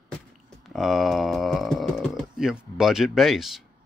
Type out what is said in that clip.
You know, budget bass.